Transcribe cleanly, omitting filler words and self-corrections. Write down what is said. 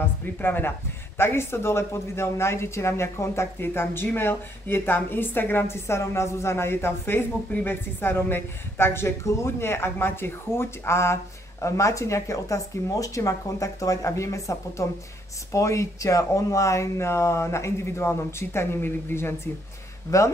Vás pripravená. Takisto dole pod videom nájdete na mňa kontakt, je tam Gmail, je tam Instagram Cisárovna Zuzana, je tam Facebook Príbeh Cisárovnej, takže kľudne, ak máte chuť a máte nejaké otázky, môžete ma kontaktovať a vieme sa potom spojiť online na individuálnom čítaní, milí blíženci. Veľmi